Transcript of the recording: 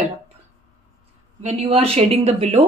When you are shading the below.